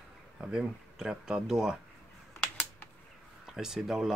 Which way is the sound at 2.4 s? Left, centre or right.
Left.